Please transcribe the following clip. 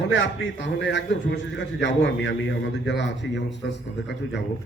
তাহলে একদম শুভাশিসের কাছে যাবো আমি আমাদের যারা আছে ইয়ংস্টার্স তাদের কাছেও যাবো।